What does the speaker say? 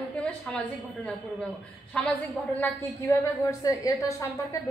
সামাজিক ঘটনা প্রবাহ, সামাজিক ঘটনা কি কিভাবে ঘটছে এটা সম্পর্কে।